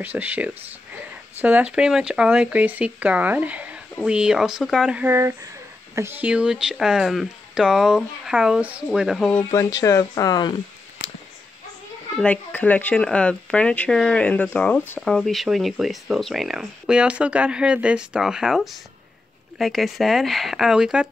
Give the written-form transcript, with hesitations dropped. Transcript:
Of shoes. So that's pretty much all that Gracee got. We also got her a huge doll house with a whole bunch of like collection of furniture and the dolls. I'll be showing you guys those right now. We also got her this dollhouse. Like I said, we got